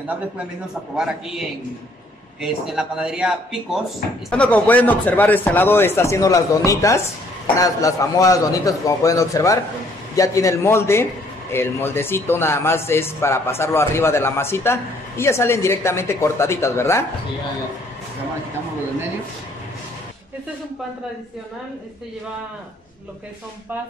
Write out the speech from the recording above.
Pueden venirnos a probar aquí en la panadería Picos. Bueno, como pueden observar, de este lado está haciendo las donitas, las famosas donitas, como pueden observar. Ya tiene el molde, el moldecito nada más es para pasarlo arriba de la masita y ya salen directamente cortaditas, ¿verdad? Sí, ya quitamos lo del medio. Este es un pan tradicional, este lleva lo que son pasas.